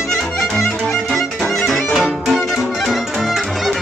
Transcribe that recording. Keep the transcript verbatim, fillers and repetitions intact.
(no speech)